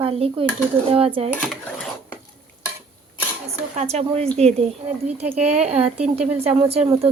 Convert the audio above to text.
বা লিকুইড দুধও দেওয়া যায়। কিছু কাঁচামরিচ দিয়ে দিই। এখানে 2 থেকে 3 টেবিল চামচের মতো।